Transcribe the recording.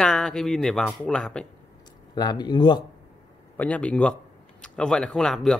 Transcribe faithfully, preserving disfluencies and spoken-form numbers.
Cái pin này vào cốc nạp ấy là bị ngược, bác nhá, bị ngược. Vậy là không nạp được.